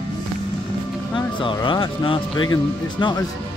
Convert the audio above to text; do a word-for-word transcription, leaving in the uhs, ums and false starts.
Oh, it's alright, it's nice, big, and it's not as...